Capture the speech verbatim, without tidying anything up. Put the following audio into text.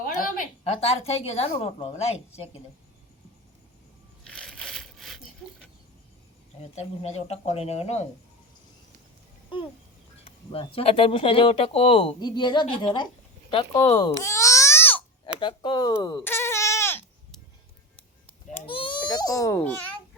હવે તારે થઈ ગયો જાનું રોટલો, હવે લાઈ શેકી દે. હવે તરબૂચના જેવો ટકો લઈને હવે ન આવે. બસ જો. આ તરબૂચના જેવો ટકો. દીદીએ જો દીધો લાય. ટકો, આ ટકો, આ ટકો.